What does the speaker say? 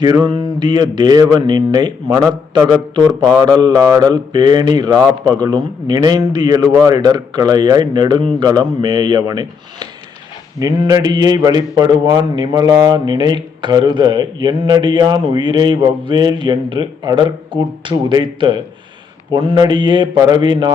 திருந்திய தேவ நின்னை மனத்தகத்தோர் பாடல் ஆடல் பேணி இராப்பகலும் நினைந்து எழுவார் இடர்களையாய் நெடுங்களம் மேயவனே. நின்னடியை வழிபடுவான் நிமலா நினைக்கருத என்னடியான் உயிரை வவ்வேல் என்று அடற்கூற்று உதைத்த பொன்னடியே பரவி.